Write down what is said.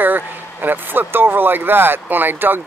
And it flipped over like that when I dug